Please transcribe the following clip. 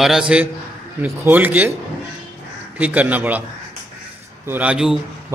दोबारा से खोल के ठीक करना पड़ा। तो राजू।